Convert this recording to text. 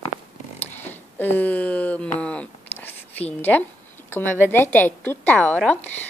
Finge. Come vedete è tutta oro.